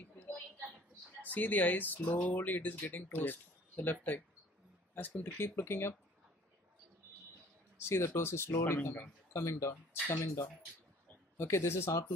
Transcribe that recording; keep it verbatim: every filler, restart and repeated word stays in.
See the eyes, slowly it is getting ptosed. Yes. The left eye. Ask him to keep looking up. See the ptosis is slowly coming, coming down. Coming down. It's coming down. Okay, this is art.